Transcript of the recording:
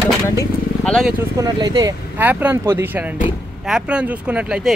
ఉందండి. అలాగే చూసుకున్నట్లయితే యాప్రాన్ పొజిషన్ అండి. యాప్రాన్ చూసుకున్నట్లయితే.